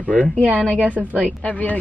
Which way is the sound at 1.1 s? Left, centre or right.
Left.